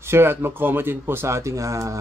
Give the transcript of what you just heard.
Share at mag-comment din po sa ating